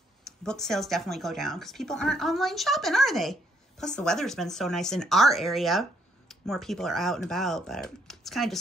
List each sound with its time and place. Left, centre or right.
0.2 s speech: centre